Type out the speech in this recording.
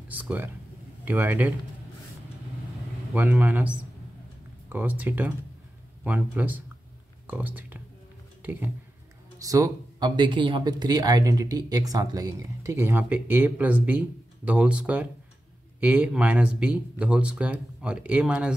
Square divided 1 minus cos theta 1 plus cos theta, ठीक है। सो अब देखिए यहाँ पे थ्री आइडेंटिटी एक साथ लगेंगे, ठीक है। यहाँ पे a plus b the whole square, a minus b the whole square और a minus।